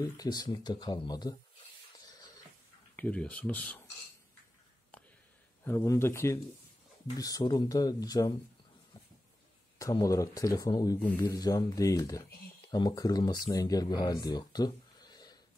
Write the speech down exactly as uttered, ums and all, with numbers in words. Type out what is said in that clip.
Kesinlikle kalmadı. Görüyorsunuz. Yani bundaki bir sorun da cam tam olarak telefona uygun bir cam değildi. Ama kırılmasına engel bir halde yoktu.